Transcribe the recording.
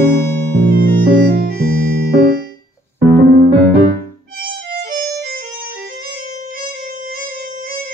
(no speech)